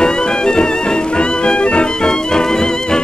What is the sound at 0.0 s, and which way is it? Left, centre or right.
Music, left.